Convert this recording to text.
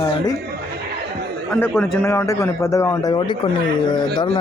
అండి. అంటే కొన్ని చిన్నగా ఉంటాయి, కొన్ని పెద్దగా ఉంటాయి కాబట్టి కొన్ని ధరలు.